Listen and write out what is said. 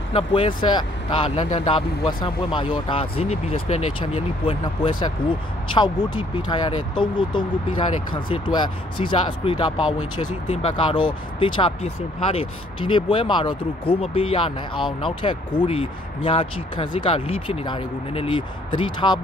နှစ်ပွဲဆက်ဒါလန်ဒန်ဒါဘီဝက်ဆန်ပွဲမှာရောဒါဇင်းနစ်ပီတာစပက်နဲ့ချန်ပီယံလိပွဲနှစ်ပွဲဆက်ကို6ဂိုးထိပေးထားရတဲ့3ဂိုး3ဂိုးပေးထားတဲ့ခံစစ်အတွက်စီဇာအစပရီတာပါဝင်ချယ်ဆီအသင်းဘက်ကတော့တေချာပြင်ဆင်ထားတယ်။ဒီနေ့ပွဲမှာတော့သူတို့ဂိုးမပေးရနိုင်အောင်နောက်ထပ်ဂိုးတွေအများကြီးခံစစ်ကလိဖြစ်နေတာတွေကိုနည်းနည်းလေးသတိထား။